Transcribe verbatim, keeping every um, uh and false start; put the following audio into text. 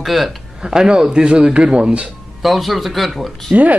Good. I know, these are the good ones. Those are the good ones. Yeah.